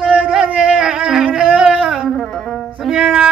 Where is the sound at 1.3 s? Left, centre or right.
Right.